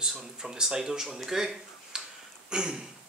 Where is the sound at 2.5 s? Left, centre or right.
Centre.